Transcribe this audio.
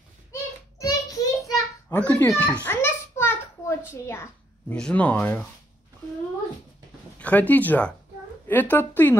Ты киса. А где киса? Она спать хочет. Не знаю. Хадиджа, это ты.